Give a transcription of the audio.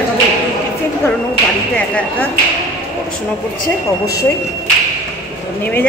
Tiffin, কারণ ও বাড়িতে একা একা পড়াশোনা করছে অবশ্যই। তো নেমে।